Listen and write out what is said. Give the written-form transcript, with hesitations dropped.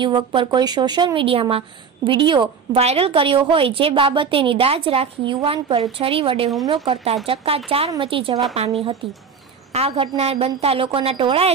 યુવક પર કોઈ સોશિયલ મીડિયામાં વિડીયો વાયરલ કર્યો હોય, જે બાબતેની દાજ રાખી યુવાન પર છરી વડે હુમલો કરતા ચક્કાચાર મચી જવા પામી હતી. આ ઘટના બનતા લોકોના ટોળા.